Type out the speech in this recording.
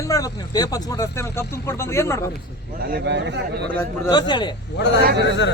ಏನ್ ಮಾಡ್ಬೇಕು ನೀವು? ಟೇಪ್ ಹಚ್ಕೊಂಡು ರಸ್ತೆ ಮೇಲೆ ಕಬ್ಬು ತುಂಬ್ಕೊಂಡು ಬಂದ್ರೆ ಏನ್ ಮಾಡ್ಬೇಕು? ತೋರ್ಸಿ ಹೇಳಿ.